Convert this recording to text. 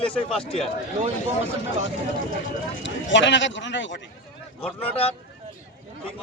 First year. কটা নাগাদ ঘটনাটা ঘটে? ঘটনাটা ঠিক।